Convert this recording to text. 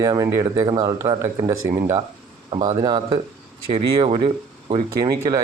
ചെയ്യാൻ വേണ്ടി എടുത്തേക്കുന്ന അൾട്രാടെക്കിന്റെ സിമെൻറ്റാണ്. അപ്പോൾ അതിനകത്ത് ചെറിയ ഒരു കെമിക്കൽ.